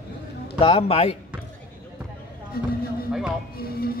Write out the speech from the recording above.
8-7. 7-1.